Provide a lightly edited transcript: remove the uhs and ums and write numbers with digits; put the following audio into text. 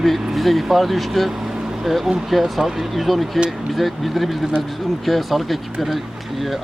Bize ihbar düştü. UMKE 112 bize bildiri bildirmez biz UMKE sağlık ekipleri.